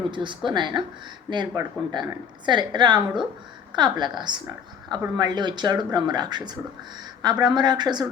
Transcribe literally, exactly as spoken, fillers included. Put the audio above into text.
నువ్వు చూసుకో నాయన, నేను పడుకుంటానని. సరే, రాముడు కాపలా కాస్తున్నాడు. అప్పుడు మళ్ళీ వచ్చాడు బ్రహ్మరాక్షసుడు. ఆ బ్రహ్మరాక్షసుడు.